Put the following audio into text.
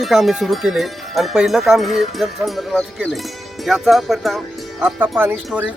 कामे सुरू केले आणि पहिलं काम हे जलसंधारणाचं केले. याचा परिणाम आता पाणी स्टोरेज.